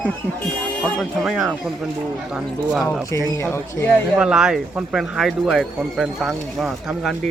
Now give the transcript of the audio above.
คนเป็นทำไมอ่ะคนเป็นดูตังด้วย โอเคโอเค ไม่เป็นไรคนเป็นให้ด้วยคนเป็นตังค์ทำงานดี.